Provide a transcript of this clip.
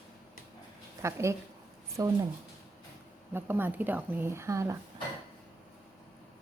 ถัก X โซ่1แล้วก็มาที่ดอกนี้5หลัก